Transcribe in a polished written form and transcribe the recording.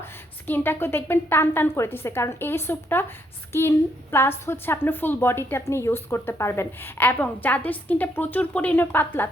স্কিনটাকে দেখবেন টান টান করে দিছে, কারণ এই সোপটা স্কিন প্লাস হচ্ছে আপনি ফুল বডিতে আপনি ইউজ করতে পারবেন। এবং যাদের স্কিনটা প্রচুর পরিমাণে পাতলা,